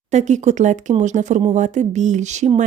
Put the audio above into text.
Такі котлетки можна формувати більші,